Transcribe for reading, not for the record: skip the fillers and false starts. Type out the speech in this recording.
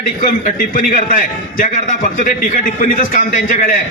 टिप्पणी करताय, त्याकरता फक्त ते टीका टिप्पणीचंच काम त्यांच्याकडे आहे.